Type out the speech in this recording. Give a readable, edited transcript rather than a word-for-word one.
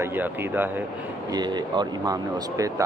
ये अक़ीदा है ये, और इमाम ने उस पर।